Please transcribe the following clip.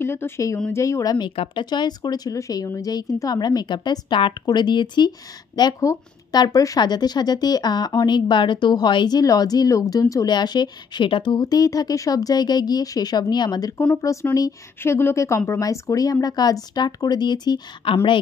তো সেই অনুযায়ী ওরা মেকআপটা চয়েস করেছিল, সেই অনুযায়ী কিন্তু আমরা মেকআপটা স্টার্ট করে দিয়েছি। দেখো, তারপরে সাজাতে সাজাতে অনেকবার তো হয় যে লজে লোকজন চলে আসে, সেটা তো হতেই থাকে সব জায়গায় গিয়ে, সেসব নিয়ে আমাদের কোনো প্রশ্ন নেই, সেগুলোকে কম্প্রোমাইজ করেই আমরা কাজ স্টার্ট করে দিয়েছি। আমরা।